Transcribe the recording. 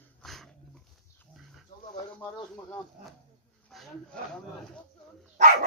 İnşallah bayram mübarek olsun bakalım.